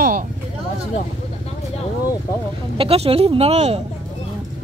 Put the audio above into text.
Cái có số lim nó.